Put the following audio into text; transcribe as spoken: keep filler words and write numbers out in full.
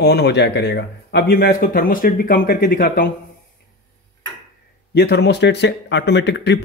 On हो जाया करेगा। अब ये मैं इसको थर्मोस्टेट भी कम करके दिखाता हूँ। ये थर्मोस्टेट से ऑटोमेटिक ट्रिप।